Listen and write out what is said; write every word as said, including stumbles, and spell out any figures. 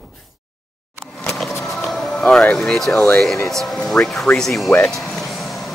All right, we made it to L A and it's crazy wet.